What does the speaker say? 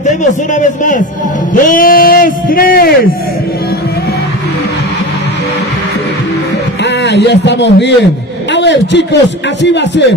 Tenemos una vez más. 2, 3. Ah, ya estamos bien. A ver, chicos, así va a ser.